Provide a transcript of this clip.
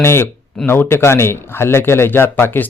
9 ठिकाणी हल्ले केले, ज्यात पाकिस्तान.